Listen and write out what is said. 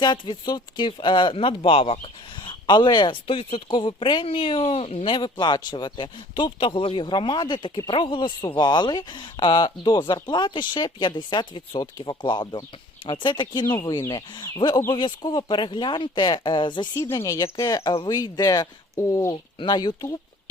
50% надбавок. Але 100% премію не виплачувати. Тобто голові громади таки проголосували до зарплати ще 50% окладу. Це такі новини. Ви обов'язково перегляньте засідання, яке вийде на YouTube.